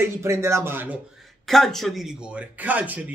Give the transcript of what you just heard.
Gli prende la mano, calcio di rigore, calcio di